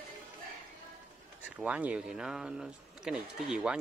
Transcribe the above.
Xịt quá nhiều thì nó cái này cái gì quá.